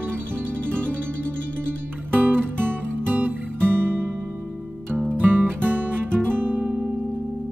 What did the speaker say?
(no speech)